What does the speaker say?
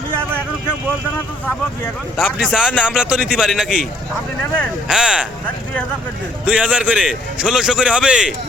এখন কেউ বলছে না তো যাবো কি এখন? তা আপনি চান, আমরা তো নিতে পারি নাকি? আপনি নেবেন? হ্যাঁ। তাহলে 2000 করে দিন। 2000 করে, 1600 করে হবে?